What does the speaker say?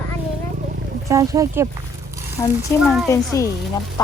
อันนี้น่าจะ ใช่ช่วยเก็บ มันที่มันเป็นสีน้ำตาล